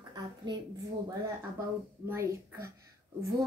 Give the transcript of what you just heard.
आपने वो बोला अबाउट my वो।